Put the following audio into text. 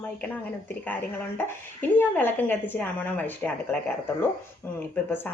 വായിക്കണം, അങ്ങനെ ഒത്തിരി കാര്യങ്ങളുണ്ട്. ഇനി ഞാൻ വിളക്കും കത്തിച്ച് രാമായണം വായിച്ചിട്ടേ അടുക്കള കയറത്തുള്ളൂ. ഇപ്പോൾ.